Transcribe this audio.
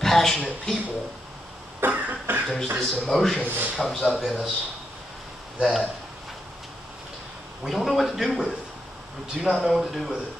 Passionate people, there's this emotion that comes up in us that we don't know what to do with. We do not know what to do with it.